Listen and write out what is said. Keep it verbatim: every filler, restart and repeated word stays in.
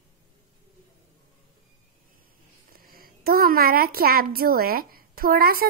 तो हमारा कैप जो है थोड़ा सा।